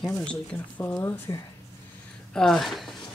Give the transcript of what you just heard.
Camera's like gonna fall off here.